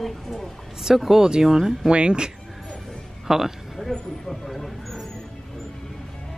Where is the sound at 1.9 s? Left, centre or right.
Right.